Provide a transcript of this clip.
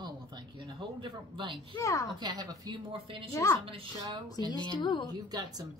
Oh, well, thank you. In a whole different vein. Yeah. Okay, I have a few more finishes I'm going to show. and then Please do. You've got some